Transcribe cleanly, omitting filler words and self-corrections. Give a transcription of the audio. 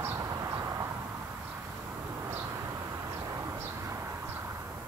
(no speech)